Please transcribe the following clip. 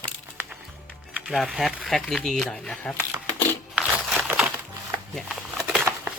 เวลาแพ็คแพ็คดีๆหน่อยนะครับ เนี่ย